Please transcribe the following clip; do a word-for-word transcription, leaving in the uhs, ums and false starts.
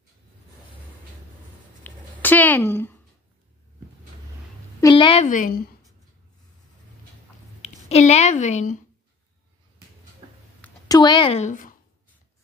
ten, eleven, eleven, twelve.